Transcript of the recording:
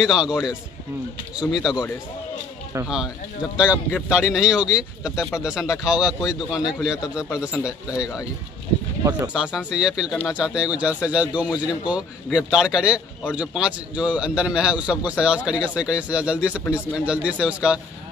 हाँ, गौरेश, सुमित और गौरेश। हाँ, जब तक अब गिरफ्तारी नहीं होगी तब तक प्रदर्शन रखा होगा, कोई दुकान नहीं खुलेगा तब तक प्रदर्शन रहेगा ही। अच्छा। शासन से ये अपील करना चाहते हैं कि जल्द से जल्द 2 मुजरिम को गिरफ्तार करे और जो 5 जो अंदर में है उस सबको सजा कड़ी से कड़ी सजा, जल्दी से पनिशमेंट, जल्दी से उसका।